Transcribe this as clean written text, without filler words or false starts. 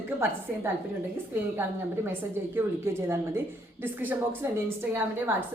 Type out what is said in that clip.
നിങ്ങൾക്ക് പർച്ചേസ് ചെയ്യാൻ താല്പര്യമുണ്ടെങ്കിൽ സ്ക്രീനിൽ കാണുന്ന നമ്പറിൽ മെസ്സേജ് അയക്കുകയോ വിളിക്കുകയോ ചെയ്താൽ മതി. ഡിസ്ക്രിപ്ഷൻ ബോക്സിൽ എന്റെ ഇൻസ്റ്റാഗ്രാമിന്റെ വാട്സപ്പ്.